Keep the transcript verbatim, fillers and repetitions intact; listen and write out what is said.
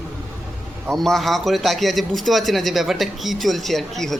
আমার মা হাঁ করে তাকিয়ে আছে, বুঝতে পারছে না যে ব্যাপারটা কি চলছে আর কি হচ্ছে।